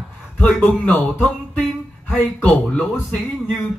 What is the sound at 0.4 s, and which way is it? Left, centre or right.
A man's voice, left.